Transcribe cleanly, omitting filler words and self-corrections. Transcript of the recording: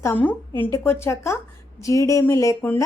ఇంటికి వచ్చాక జీడేమీ లేకుండా.